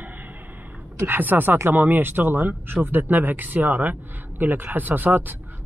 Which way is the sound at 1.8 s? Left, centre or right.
Right.